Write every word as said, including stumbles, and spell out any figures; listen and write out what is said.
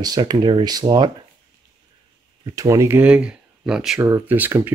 A secondary slot for twenty gig. Not sure if this computer